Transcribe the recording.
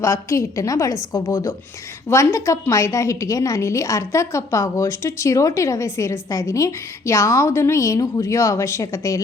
ಅಕ್ಕಿ ಹಿಟ್ಟನ್ನು ಬಳಸ್ಕೋಬೋದು. 1 ಕಪ್ ಮೈದಾ ಹಿಟ್ಟಿಗೆ ನಾನಿಲ್ಲಿ ಅರ್ಧ ಕಪ್ ಆಗುವಷ್ಟು ಚಿರೋಟಿ ರವೆ ಸೇರಿಸ್ತಾ ಇದ್ದೀನಿ. ಯಾವುದನ್ನು ಏನು ಹುರಿಯೋ ಅವಶ್ಯಕತೆ ಇಲ್ಲ.